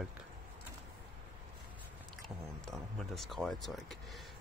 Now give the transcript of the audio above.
Und dann nochmal das Kreuzeug.